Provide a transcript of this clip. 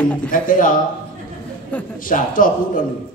Tim Thaib teb os, sam roj pub rau nws.